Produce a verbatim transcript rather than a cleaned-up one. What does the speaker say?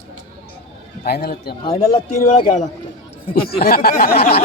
Final. फायनलला तीन वेळा खेळायला लागतं.